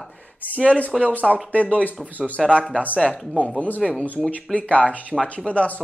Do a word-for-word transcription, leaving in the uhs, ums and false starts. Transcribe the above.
Se ele escolher o salto T dois, professor, será que dá certo? Bom, vamos ver, vamos multiplicar a estimativa da soma.